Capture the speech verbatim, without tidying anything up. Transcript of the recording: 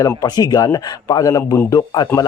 Dalampasigan, paanan ng bundok at